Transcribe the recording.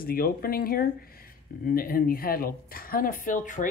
The opening here, and you had a ton of filtration.